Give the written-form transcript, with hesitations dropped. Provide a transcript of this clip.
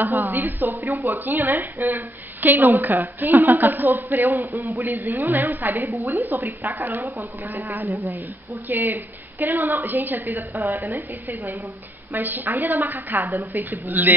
Inclusive, sofri um pouquinho, né? Quem nunca? Quem nunca sofreu um bullyingzinho, né? Um cyberbullying. Sofri pra caramba quando comecei no Facebook. Velho. Porque, querendo ou não... Gente, às vezes, eu nem sei se vocês lembram, mas tinha a Ilha da Macacada no Facebook.